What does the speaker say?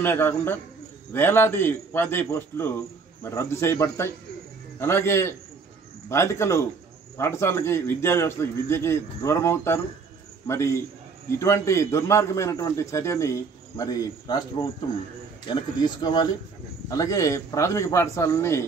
కాకుండా వేలాది ఉపాధ్యాయ పోస్టులు మరి రద్దు చేయబడతాయి. అలాగే బాలికలు పాఠశాలకి, విద్యా వ్యవస్థకి, విద్యకి దూరం అవుతారు. మరి ఇటువంటి దుర్మార్గమైనటువంటి చర్యని మరి రాష్ట్ర ప్రభుత్వం వెనక్కి తీసుకోవాలి. అలాగే ప్రాథమిక పాఠశాలని.